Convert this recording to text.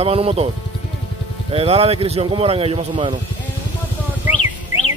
Estaban en un motor. Sí. Da la descripción, ¿cómo eran ellos más o menos? En un motor.